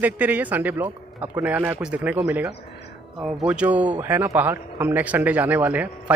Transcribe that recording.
देखते रहिए Sunday blog, आपको नया नया कुछ देखने को मिलेगा। वो जो है ना पहाड़, हम नेक्स्ट संडे जाने वाले हैं।